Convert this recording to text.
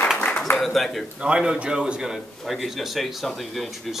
Senator, thank you. Now, I know Joe is gonna, he's gonna say something, he's gonna introduce.